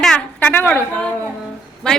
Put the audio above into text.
Tata, tata করো। By.